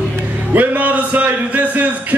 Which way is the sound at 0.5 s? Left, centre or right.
Right.